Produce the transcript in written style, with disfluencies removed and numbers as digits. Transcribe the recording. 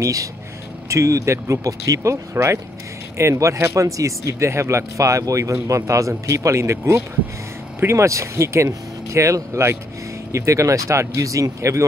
Niche to that group of people, right? And what happens is if they have like 5 or even 1,000 people in the group, pretty much you can tell like if they're gonna start using, everyone.